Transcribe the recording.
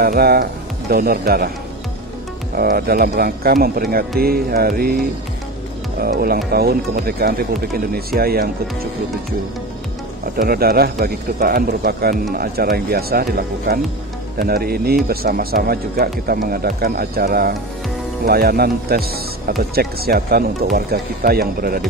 Acara donor darah dalam rangka memperingati hari ulang tahun kemerdekaan Republik Indonesia yang ke-77. Donor darah bagi kedutaan merupakan acara yang biasa dilakukan, dan hari ini bersama-sama juga kita mengadakan acara pelayanan tes atau cek kesehatan untuk warga kita yang berada di